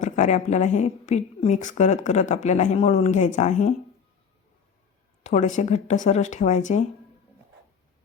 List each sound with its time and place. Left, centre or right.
0.0 s a woman's voice: left
5.2 s a woman's voice: left